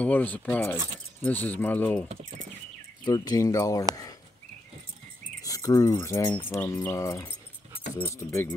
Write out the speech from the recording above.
What a surprise. This is my little $13 screw thing from this the Big.